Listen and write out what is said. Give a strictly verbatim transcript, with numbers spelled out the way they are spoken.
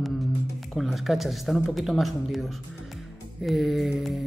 con las cachas, están un poquito más hundidos. Eh,